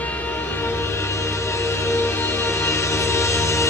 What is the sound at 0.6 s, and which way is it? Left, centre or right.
Music, left.